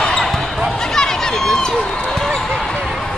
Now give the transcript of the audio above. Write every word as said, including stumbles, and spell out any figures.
I got it.